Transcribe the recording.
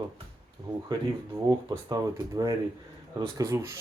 Глухарів двох, поставити двері. Розкажу.